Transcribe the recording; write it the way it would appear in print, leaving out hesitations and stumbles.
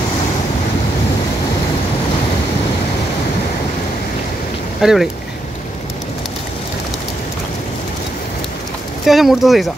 അടിപൊളി, അത്യാവശ്യം മുഴുത്ത സൈസാണ്.